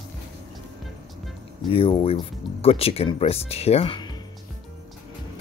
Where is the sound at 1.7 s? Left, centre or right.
Left.